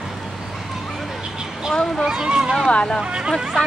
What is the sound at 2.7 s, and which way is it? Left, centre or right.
Vehicle, left.